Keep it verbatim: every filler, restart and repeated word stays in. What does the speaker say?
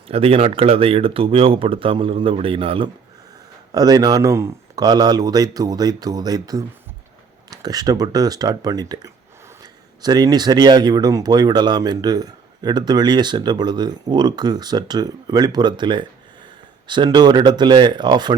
அதிக நாட்கள் அதை எடுத்து உபயோகப்படுத்தாமல் இருந்தபடியினாலும் அதை நானும் காலால் உதைத்து உதைத்து உதைத்து கஷ்டப்பட்டு ஸ்டார்ட் பண்ணிட்டேன். சரி, இனி சரியாகிவிடும், போய்விடலாம் என்று எடுத்து வெளியே சென்ற பொழுது ஊருக்கு சற்று வெளிப்புறத்திலே சென்று ஒரு இடத்துல ஆஃப்.